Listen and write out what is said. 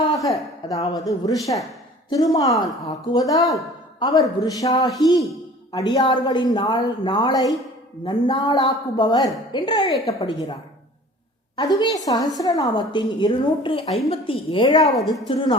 அதாவது விருஷ திருமால் ஆக்குவதால் அவர் விருஷாகி, அடியார்களின் நாளை நன்னாளாக்குபவர் என்று அழைக்கப்படுகிறார். அதுவே சஹஸ்ரநாமத்தின் 257வது திருநாமம்.